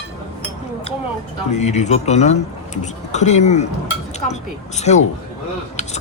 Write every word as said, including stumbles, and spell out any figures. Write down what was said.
이거 맛있다. 그리고 이 리조또는 무슨 크림 스캄피. 새우.